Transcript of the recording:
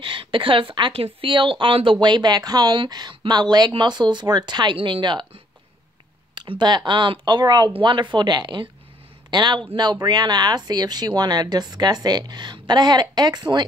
because I can feel on the way back home, my leg muscles were tightening up. But overall, wonderful day. And I know Brianna, I'll see if she want to discuss it. But I had an excellent